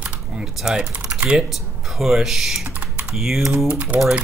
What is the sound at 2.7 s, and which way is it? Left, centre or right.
Typing, right.